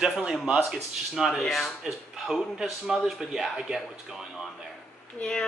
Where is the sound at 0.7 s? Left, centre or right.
Centre.